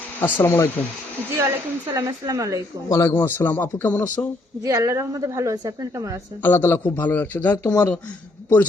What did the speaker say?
আসসালামু আলাইকুম। জি, ওয়ালাইকুম সালাম। আসসালামু আলাইকুম। ওয়ালাইকুম আসসালাম। আপু কেমন আছো? জি, আল্লাহর রহমতে ভালো আছে। আপনার কেমন আছেন? আল্লাহ তাআলা খুব ভালো রাখছে। যাই হোক, তোমার পরিচয়।